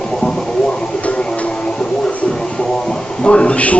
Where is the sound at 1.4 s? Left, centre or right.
Left.